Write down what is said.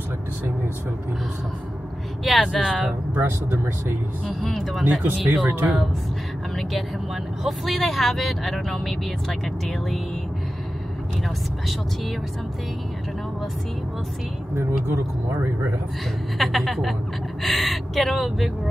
Like the same thing as Filipino stuff. Yeah, the Brass of the Mercedes. The one that Nico favorite loves. I'm gonna get him one. Hopefully they have it. I don't know. Maybe it's like a daily, you know, specialty or something. I don't know. We'll see. We'll see. Then we'll go to Kumari right after. Get Nico one. Get him a big